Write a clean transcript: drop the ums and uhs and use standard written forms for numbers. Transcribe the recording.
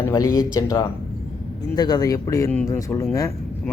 வழியே சென்றான். இந்த கதை எப்படி இருந்ததுன்னு சொல்லுங்கள்.